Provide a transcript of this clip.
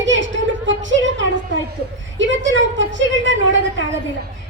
ಎಷ್ಟೊಂದು ಪಕ್ಷಿಗಳು ಕಾಣಿಸ್ತಾ ಇತ್ತು. ಇವತ್ತು ನಾವು ಪಕ್ಷಿಗಳನ್ನ ನೋಡೋದಕ್ಕಾಗೋದಿಲ್ಲ.